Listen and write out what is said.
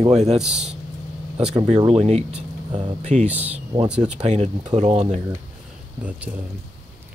Anyway, that's going to be a really neat piece once it's painted and put on there. But